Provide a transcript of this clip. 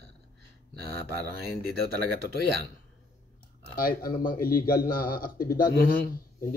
Na parang hindi daw talaga totoo yan. Kahit anumang illegal na aktibidades, hindi.